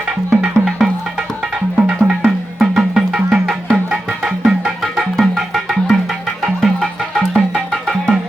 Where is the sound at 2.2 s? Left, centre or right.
Centre.